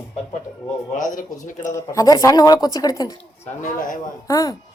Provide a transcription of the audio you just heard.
ಪಟ್ ಪಟ್ ಒಳಾದ್ರೆ ಕುದಿಸ್ಲಿಕ್ಕೆ ಇಡೋದ ಪಟ್. ಅದೇ ಸಣ್ಣ ಹೋಳ ಕುಚ್ಚಿ ಕಟ್ತೀನಿ ರೀ. ಸಣ್ಣ ಇಲ್ಲ ಅಯ್ಯವ. ಹಾಂ.